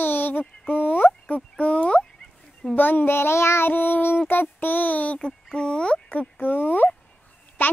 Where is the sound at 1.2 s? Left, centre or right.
Left.